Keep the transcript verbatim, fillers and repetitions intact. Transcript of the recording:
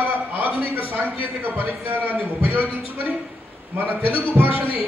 ఆధునిక సాంకేతిక పరిజ్ఞానాన్ని ఉపయోగించుకుని మన తెలుగు భాషని.